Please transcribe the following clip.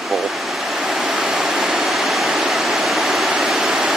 Pole.